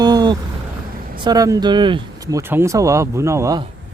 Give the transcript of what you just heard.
사람들 뭐 정서와 문화와.